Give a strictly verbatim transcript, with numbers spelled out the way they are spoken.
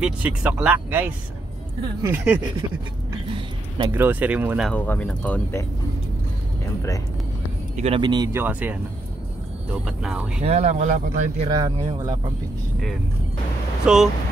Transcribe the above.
It's six o'clock, guys. Nag-grocery muna ho kami ng konti. Siyempre, hindi ko na binidyo kasi ano, lobat na ako eh. Kaya lang, wala pa tayong tirahan ngayon, wala pang fix. Ayun. So,